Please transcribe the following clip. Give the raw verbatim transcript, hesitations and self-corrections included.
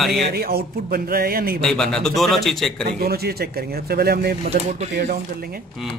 आ रही है, आउटपुट बन रहा है या नहीं नहीं बन रहा, तो दोनों चीज चेक करेंगे। दोनों चीजें चेक करेंगे। सबसे पहले हमने मदरबोर्ड को टेयर डाउन कर लेंगे।